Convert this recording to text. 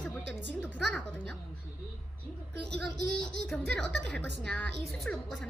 볼 때는 지금도 불안하거든요. 이 경제를 어떻게 할 것이냐, 이 수출로 먹고 사는.